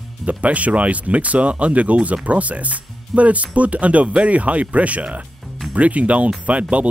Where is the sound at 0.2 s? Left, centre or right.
Right.